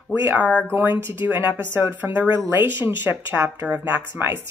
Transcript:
We are going to do an episode from the relationship chapter of Maximized.